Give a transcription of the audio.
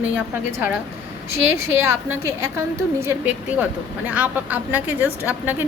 নেই আপনাকে ছাড়া। সে আপনাকে একান্ত নিজের ব্যক্তিগত, মানে আপনাকে জাস্ট আপনাকে।